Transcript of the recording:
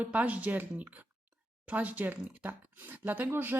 Październik. Październik, tak. Dlatego, że